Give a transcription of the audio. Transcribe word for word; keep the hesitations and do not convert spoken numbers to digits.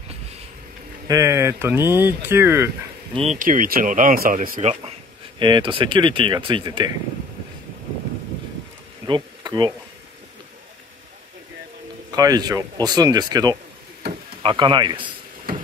えっと、にきゅうにきゅういちのランサーですが、えっと、セキュリティがついてて、ロックを解除押すんですけど、開かないです。